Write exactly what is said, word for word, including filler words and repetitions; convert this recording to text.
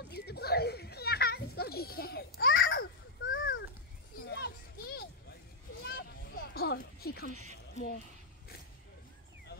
It's gotta be careful. Oh, oh, yes, yes. Oh, here comes more.